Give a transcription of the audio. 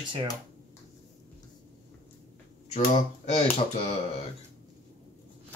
2. Draw a top deck.